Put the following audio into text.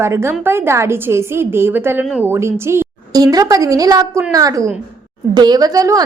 స్వర్గంపై దాడి చేసి దేవతలను ఓడించి ఇంద్ర పదవిని లాక్కున్నాడు. దేవతలు.